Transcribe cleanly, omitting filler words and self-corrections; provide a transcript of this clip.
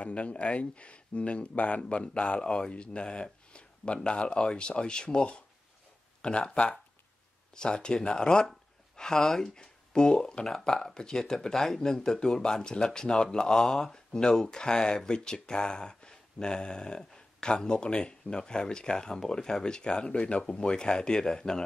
នឹងឯងនឹងបានបណ្ដាលឲ្យណែបណ្ដាលឲ្យស្អុយឈ្មោះគណបក្សសាធារណរដ្ឋ ហើយពួកគណបក្សប្រជាធិបតេយ្យនឹងទទួលបានសន្លឹកឆ្នោតល្អនៅខែវិច្ឆិកាណាខាងមុខនេះ នៅខែវិច្ឆិកាខាងមុខ ខែវិច្ឆិកាដូចនៅ6ខែទៀតហ្នឹង។